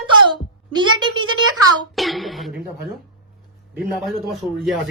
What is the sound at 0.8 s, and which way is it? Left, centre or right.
Speech, centre.